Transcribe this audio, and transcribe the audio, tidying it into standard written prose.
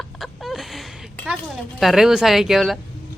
તાર રહેવું છે કેવલા?